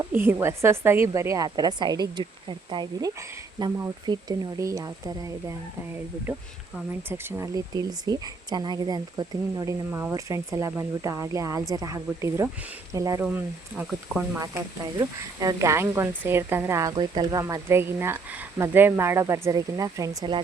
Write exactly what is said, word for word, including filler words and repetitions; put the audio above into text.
ಈಗ ಹೊಸ ಹೊಸ್ದಾಗಿ ಬರೀ ಆ ಥರ ಸೈಡಿಗೆ ಜುಟ್ಟು ಕಟ್ತಾಯಿದ್ದೀನಿ. ನಮ್ಮ ಔಟ್ಫಿಟ್ ನೋಡಿ ಯಾವ ಥರ ಇದೆ ಅಂತ ಹೇಳ್ಬಿಟ್ಟು ಕಾಮೆಂಟ್ ಸೆಕ್ಷನಲ್ಲಿ ತಿಳಿಸಿ. ಚೆನ್ನಾಗಿದೆ ಅಂದ್ಕೋತೀನಿ. ನೋಡಿ, ನಮ್ಮ ಮಾವರ ಫ್ರೆಂಡ್ಸ್ ಎಲ್ಲ ಬಂದ್ಬಿಟ್ಟು ಆಗಲೇ ಹಾಲ್ಜರ ಹಾಕ್ಬಿಟ್ಟಿದ್ರು. ಎಲ್ಲರೂ ಕುತ್ಕೊಂಡು ಮಾತಾಡ್ತಾಯಿದ್ರು. ಗ್ಯಾಂಗ್ ಒಂದು ಸೇರ್ತಂದ್ರೆ ಆಗೋಯ್ತಲ್ವ, ಮದುವೆಗಿನ್ನ ಮದುವೆ ಮಾಡೋ ಭರ್ಜರಿಗಿನ್ನ ಫ್ರೆಂಡ್ಸ್ ಎಲ್ಲ.